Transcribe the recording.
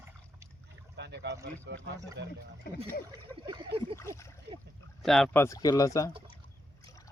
संध्याकाळपर्यंत दोन मासे धरले मला. 4-5 किलोचा.